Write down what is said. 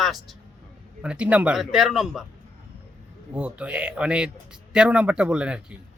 Last. মানে 3 number, মানে 13 নম্বর। ও তো মানে 13 নাম্বারটা বললেন আর কি।